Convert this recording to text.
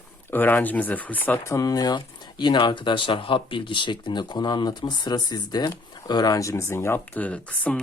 Öğrencimize fırsat tanınıyor. Yine arkadaşlar, hap bilgi şeklinde konu anlatımı, sıra sizde öğrencimizin yaptığı kısımlar.